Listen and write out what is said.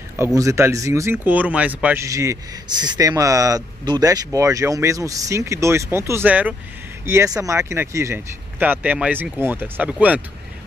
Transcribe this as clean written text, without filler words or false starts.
Alguns detalhezinhos em couro, mas a parte de sistema do dashboard é o mesmo 5.2.0. E essa máquina aqui, gente, tá até mais em conta. Sabe quanto?